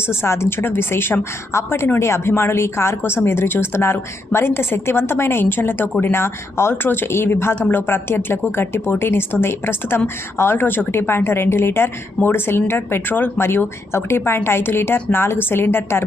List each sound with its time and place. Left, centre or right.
0.2 s a woman's voice: left